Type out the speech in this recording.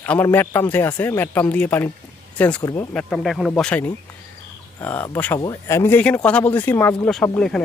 আমার mat pump যে আছে, ম্যাট পাম্প দিয়ে পানি চেঞ্জ করব। ম্যাট পাম্পটা এখনও বসাইনি, বসাবো। আমি যে এখানে কথা বলতেছি মাছগুলো সবগুলো এখানে।